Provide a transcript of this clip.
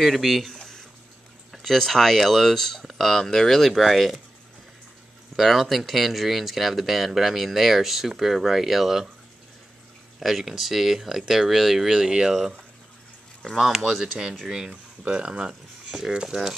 Appear to be just high yellows. They're really bright, but I don't think tangerines can have the band. But I mean, they are super bright yellow, as you can see. Like, they're really, really yellow. Their mom was a tangerine, but I'm not sure if that.